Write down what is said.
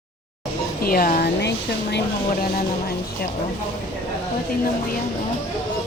Yan, medyo may mura na naman siya, oh. Oh, tingnan mo yan, oh.